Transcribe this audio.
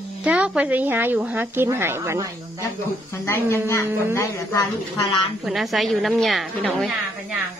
ຈັກໄປຊິຫາຢູ່ຫາກິນໃຫ້ບັດນີ້. ຈັກທຸກສ່ຳໃດ ຈັກຍາກສ່ຳໃດແຫຼະ ພາລູກພາຫຼານ. ເພິ່ນອາໄສຢູ່ນຳຍ່າພີ່ນ້ອງເອີຍ. ຍ່າກໍຍ່າງ